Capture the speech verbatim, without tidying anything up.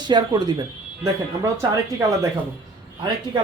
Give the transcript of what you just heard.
Share করে দিবেন। দেখেন, আমরা হচ্ছে আরেকটি কালার দেখাবো, আরেকটি।